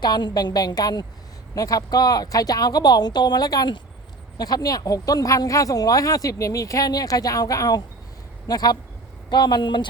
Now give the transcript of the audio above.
กันแบ่งๆกัน นะครับ ก็ใครจะเอาก็บอกโตมาแล้วกัน นะครับเนี่ย6ต้นพันค่าส่ง150เนี่ยมีแค่นี้ใครจะเอาก็เอา นะครับ ก็มัน